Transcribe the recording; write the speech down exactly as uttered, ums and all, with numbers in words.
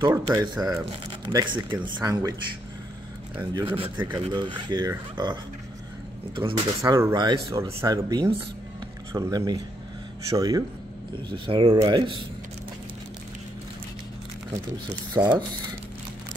Torta is a Mexican sandwich, and you're gonna take a look here. Oh, it comes with a side of rice or a side of beans. So let me show you. There's a side of rice. Comes with a sauce.